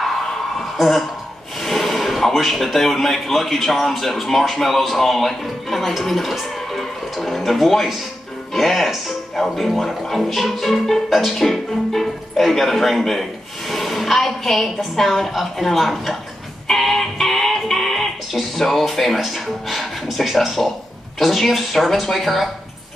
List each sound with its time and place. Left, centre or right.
0.2 s a sound: centre
0.7 s a woman's voice: centre
16.7 s music: centre
20.6 s a man's voice: centre
21.2 s speech: centre